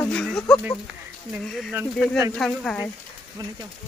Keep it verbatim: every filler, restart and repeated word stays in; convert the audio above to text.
Bag jang thang phai.